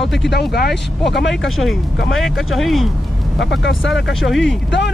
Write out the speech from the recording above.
Tem que dar um gás. Pô, calma aí, cachorrinho. Calma aí, cachorrinho. Vai pra calçada, cachorrinho. Então,